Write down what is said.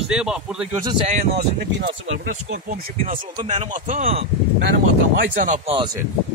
Deyə bax, burada görürsən Səhiyyə Nazirinin binası var. Burada Skorpomuşun binası oldu. Mənim atam, ay cənab nazir.